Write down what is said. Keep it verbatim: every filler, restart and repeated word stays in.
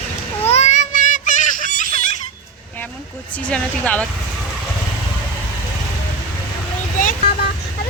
এমন করছিস যেন তুই বাবা। আমি দেখ বাবা, আমি।